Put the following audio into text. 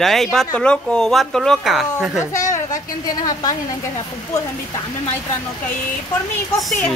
Ey, vato loco, vato loca. Oh, no sé, ¿verdad? ¿Quién tiene esa página en que se pupusa? Invítame, maestra, no que ahí por mi costilla.